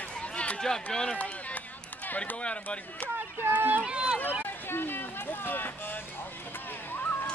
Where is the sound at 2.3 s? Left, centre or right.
Left.